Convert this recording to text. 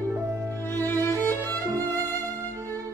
(no speech)